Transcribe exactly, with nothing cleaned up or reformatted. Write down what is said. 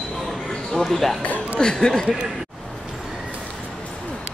We'll be back.